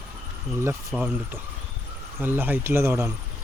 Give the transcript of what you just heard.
നല്ല ഫ്ലോ ഉണ്ട് കേട്ടോ. നല്ല ഹൈറ്റുള്ള തോടാണ്.